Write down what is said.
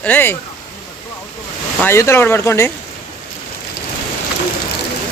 రే, యువతలో ఒకటి పట్టుకోండి.